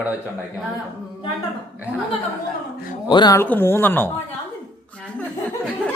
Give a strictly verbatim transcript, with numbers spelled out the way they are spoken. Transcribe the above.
വെച്ചുണ്ടാക്കിയാൽ മതി. രണ്ടെണ്ണം, മൂന്നെണ്ണം, മൂന്നെണ്ണം. ഒരാൾക്ക് മൂന്നെണ്ണോ? ആ, ഞാൻ തിന്നും. ഞാൻ.